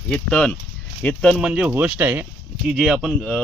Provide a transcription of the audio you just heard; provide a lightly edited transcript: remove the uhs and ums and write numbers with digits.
हे तण म्हणजे होस्ट आहे की जे आपण.